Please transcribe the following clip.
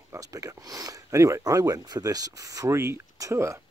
That's bigger. Anyway, I went for this free tour.